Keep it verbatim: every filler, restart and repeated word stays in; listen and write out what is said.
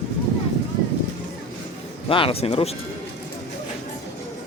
Зараз він рушить.